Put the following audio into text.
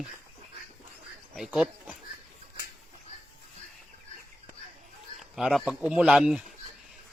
Paikot. Para pag umulan,